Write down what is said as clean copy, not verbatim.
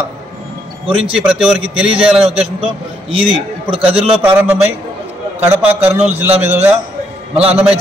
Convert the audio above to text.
గురించి ప్రతి ఒక్కరికి తెలియజేయాలనే ఉద్దేశంతో ఇది ఇప్పుడు కదిరిలో ప్రారంభమై కడప, కర్నూలు జిల్లా మీదుగా మళ్ళీ అన్నమయ్య.